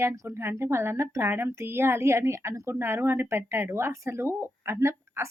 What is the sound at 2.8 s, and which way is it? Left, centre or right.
Speech, right.